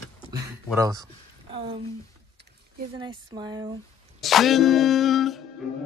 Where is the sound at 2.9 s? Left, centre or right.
Centre.